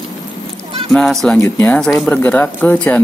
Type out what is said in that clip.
Nah, selanjutnya saya bergerak ke Candi.